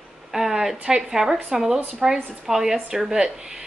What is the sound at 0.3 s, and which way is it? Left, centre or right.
A woman's voice, centre.